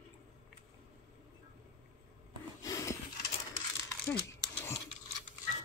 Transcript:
Sorry.